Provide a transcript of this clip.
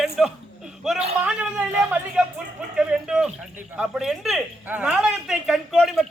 வேண்டும், ஒரு மாநிலத்திலே மல்லிகை பூ பூக்க வேண்டும் அப்படி என்று நாடகத்தை கண்கோடி.